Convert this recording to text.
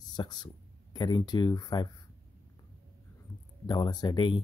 Getting to $5 a day.